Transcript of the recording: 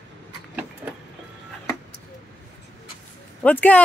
Let's go.